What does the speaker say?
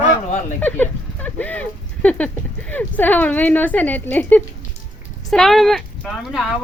વાર લાગી. શ્રાવણ મહિનો છે ને એટલે શ્રાવણ.